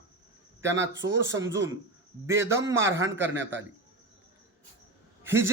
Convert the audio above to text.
त्यांना चोर समजून बेदम मारहाण करण्यात आली. ही जी